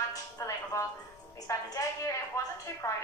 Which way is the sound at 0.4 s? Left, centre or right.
Left.